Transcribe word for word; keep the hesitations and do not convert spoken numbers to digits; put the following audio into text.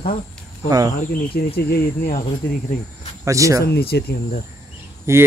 था और हाँ। पहाड़ के नीचे नीचे ये इतनी आकृति दिख रही, अच्छा। ये सब नीचे थी अंदर। ये।